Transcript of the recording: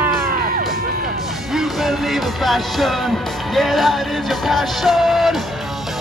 You believe in fashion, yeah, that is your passion.